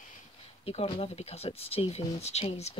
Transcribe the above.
You gotta love it because it's Stephen's cheese.